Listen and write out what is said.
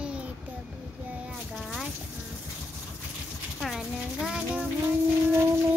तब जया गाथा। गण मन।